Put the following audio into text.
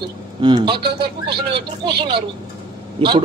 పక్కకు జరిపి కూర్చుని పెట్టారు, కూర్చున్నారు. ఇప్పుడు.